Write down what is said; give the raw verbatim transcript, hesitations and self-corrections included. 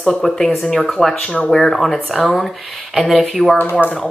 Look with things in your collection or wear it on its own. And then if you are more of an